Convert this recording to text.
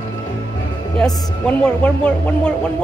Yes, one more, one more, one more, one more.